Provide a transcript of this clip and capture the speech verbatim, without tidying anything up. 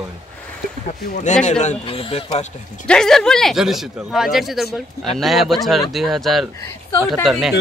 नहीं नहीं ब्रेकफास्ट। जड़ी बोलने। जड़ी शीतल। हां, जड़ी शीतल बोल। नया बछर दुई हजार अठहत्तर ने।